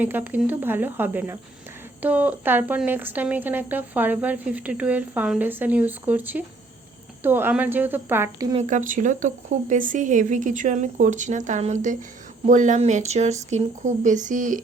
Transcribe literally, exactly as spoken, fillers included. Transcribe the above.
Makeup কিন্তু ভালো হবে না। তো তারপর নেক্সট আমি এখানে একটা forever fifty two এর ফাউন্ডেশান ইউজ করছি। তো আমার যেহেতু পার্টি মেকআপ ছিল, তো খুব বেশি হেভি কিছু আমি করছি না। তার মধ্যে বললাম ম্যাচিওর স্কিন, খুব বেশি।